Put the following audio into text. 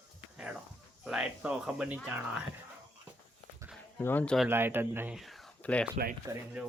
હેડો, લાઇટ તો ખબર નહીં ચાણા હે. જો ને, ચોય લાઇટ જ નહીં. ફ્લેશ લાઇટ કરીને જવું.